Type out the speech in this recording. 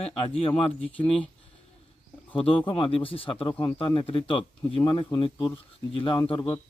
আজি আমাৰ যিখিনি সদৌ অসম আদিবাসী ছাত্ৰ সন্থাৰ নেতৃত্বত যিমানে শোণিতপুৰ জিলা অন্তৰ্গত।